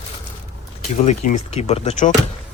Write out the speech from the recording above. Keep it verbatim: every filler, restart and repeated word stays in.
Такий великий місткий бардачок.